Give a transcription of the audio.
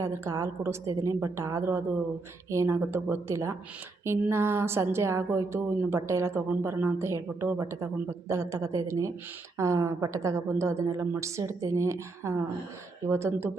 ಅದಕ್ಕೆ ಹಾಲು ಕುಡಿಸ್ತಿದ್ದೀನಿ. ಬಟ್ ಆದರೂ ಅದು ಏನಾಗುತ್ತೋ ಗೊತ್ತಿಲ್ಲ. ಇನ್ನು ಸಂಜೆ ಆಗೋಯಿತು. ಇನ್ನು ಬಟ್ಟೆ ಎಲ್ಲ ತೊಗೊಂಡು ಬರೋಣ ಅಂತ ಹೇಳ್ಬಿಟ್ಟು ಬಟ್ಟೆ ತಗೋತಾ ಇದ್ದೀನಿ. ಬಟ್ಟೆ ತಗೊಬಂದು ಅದನ್ನೆಲ್ಲ ಮಡ್ಸಿಡ್ತೀನಿ. ಇವತ್ತಂತೂ.